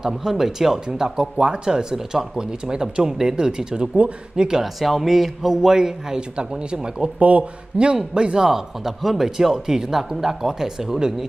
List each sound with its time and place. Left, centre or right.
0.0 s speech: centre
4.7 s speech: centre; by 7.1 s right
7.2 s speech: right
8.1 s speech: right
8.5 s speech: centre